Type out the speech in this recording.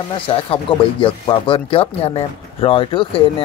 nó sẽ không có bị giật và vênh chớp nha anh em. Rồi trước khi anh em.